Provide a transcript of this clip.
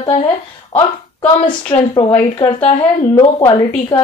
है और कम strength provide करता है, लो क्वालिटी का।